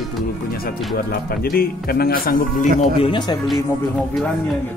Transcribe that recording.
Dulu punya 128. Jadi karena nggak sanggup beli mobilnya, saya beli mobil-mobilannya gitu.